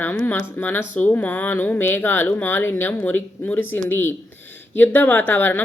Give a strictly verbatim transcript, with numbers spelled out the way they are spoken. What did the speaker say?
మనస్సు, మాను, మేఘాలు, మాలిన్యం, మురి మురిసింది. యుద్ధ వాతావరణం.